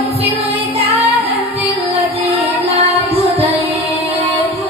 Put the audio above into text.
في الوداد الذي لا بد.